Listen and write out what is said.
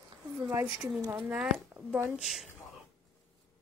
I've been live streaming on that a bunch.